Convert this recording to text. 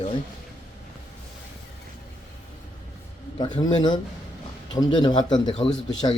자, 경매는 좀 전에 봤던데 거기서부터 시작.